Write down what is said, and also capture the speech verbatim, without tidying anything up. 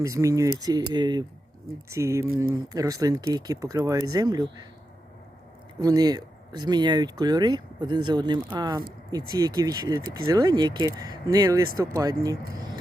Змінюють ці, е, ці м, рослинки, які покривають землю, вони зміняють кольори один за одним, а і ці, які віч- такі зелені, які не листопадні.